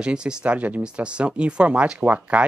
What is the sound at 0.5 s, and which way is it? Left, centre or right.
Speech, right.